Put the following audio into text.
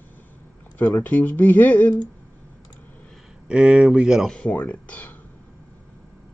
Filler teams be hitting. And we got a Hornet.